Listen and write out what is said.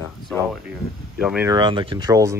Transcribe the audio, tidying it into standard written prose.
Solid unit. You want me to run the controls in